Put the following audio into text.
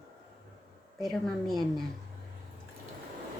Pero mamaya na.